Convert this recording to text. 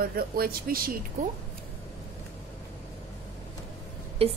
और OHP sheet को इस